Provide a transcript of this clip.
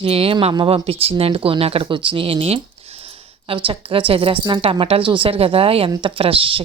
మా అమ్మ పంపించిందండి కొన్ని అక్కడికి వచ్చినాయి అని. అవి చక్కగా చదిరేస్తున్నాను. టమాటాలు చూశారు కదా ఎంత ఫ్రెష్.